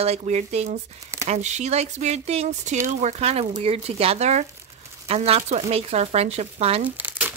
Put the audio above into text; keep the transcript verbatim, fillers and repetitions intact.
Like weird things, and she likes weird things too. We're kind of weird together, and that's what makes our friendship fun.